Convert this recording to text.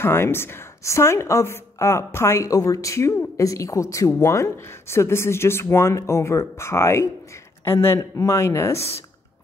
Times sine of pi over 2 is equal to 1. So this is just 1 over pi, and then minus